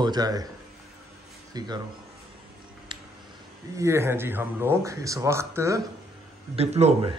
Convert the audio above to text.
हो जाए, ठीक करो। ये हैं जी हम लोग इस वक्त डिप्लो में।